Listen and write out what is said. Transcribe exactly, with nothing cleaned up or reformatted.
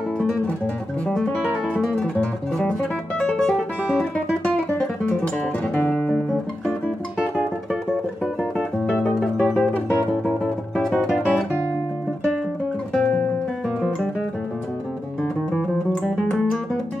(no speech)